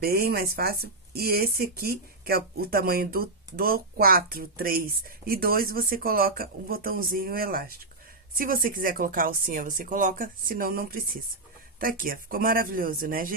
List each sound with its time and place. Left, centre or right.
0.0 s speech: right